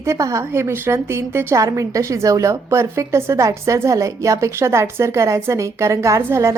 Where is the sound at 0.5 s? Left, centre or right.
Right.